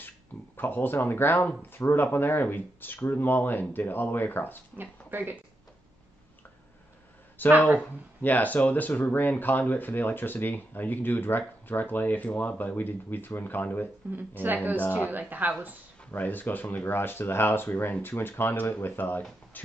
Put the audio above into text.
cut holes in on the ground, threw it up on there, and we screwed them all in, did it all the way across. Yeah, very good. So yeah, so this was, we ran conduit for the electricity. You can do a direct lay if you want, but we threw in conduit. Mm-hmm. So that goes to like the house. Right, this goes from the garage to the house. We ran 2-inch conduit with